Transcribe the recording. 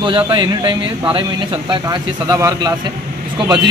हो जाता है एनी टाइम, ये 12 महीने चलता है कांच, ये सदाबहार ग्लास है। इसको बजरी।